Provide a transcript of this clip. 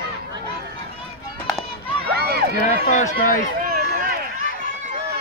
Get her first, Grace.